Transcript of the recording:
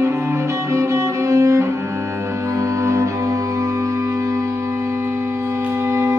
(no speech)